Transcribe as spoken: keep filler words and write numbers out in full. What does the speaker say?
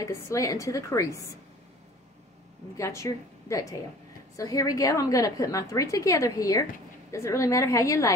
Make a slit into the crease. You've got your ducktail. So here we go. I'm gonna put my three together here. Doesn't really matter how you lay.